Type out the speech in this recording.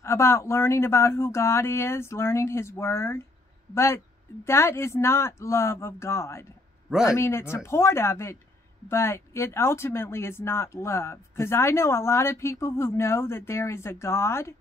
About learning about who God is, learning his word. But that is not love of God. Right. I mean, it's a part of it, but it ultimately is not love. Because I know a lot of people who know that there is a God.